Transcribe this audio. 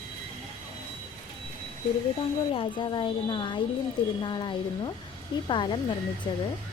തിരുവിതാംകൂർ രാജാവായിരുന്ന ആയില്യം തിരുനാളായിരുന്നു ഈ പാലം നിർമ്മിച്ചത്.